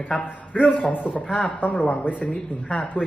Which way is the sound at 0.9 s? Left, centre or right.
Left.